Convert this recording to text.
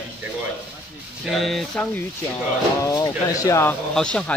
章鱼脚，我看一下，好像还。